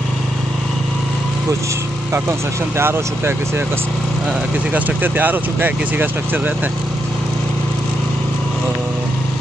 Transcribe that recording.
कुछ का कंस्ट्रक्शन तैयार हो चुका है, किसी का स्ट्रक्चर तैयार हो चुका है, किसी का स्ट्रक्चर रहता है।